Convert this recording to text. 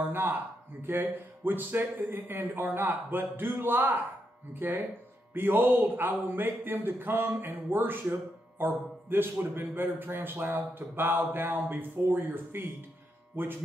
Are not, okay? Which say and are not, but do lie, okay? Behold, I will make them to come and worship, or this would have been better translated to bow down before your feet, which